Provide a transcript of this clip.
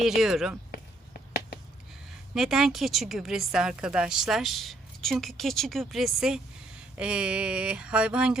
Veriyorum. Neden keçi gübresi arkadaşlar? Çünkü keçi gübresi hayvan